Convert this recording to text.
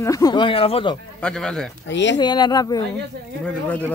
¿Tú vas a la foto? Espérate, espérate. Ahí es. Enséñala rápido. Espérate, espérate.